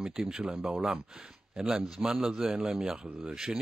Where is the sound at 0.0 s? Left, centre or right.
Centre.